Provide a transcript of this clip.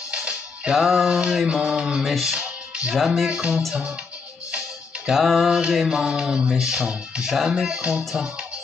Carrément méchant, jamais content. Carrément méchant, jamais content.